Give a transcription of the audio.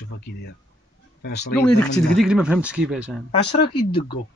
شوفها كي داير. فيها شريطه. الأغنية ديك التدقديق اللي ما فهمتش كيفاش أنا. 10 كيدقوا.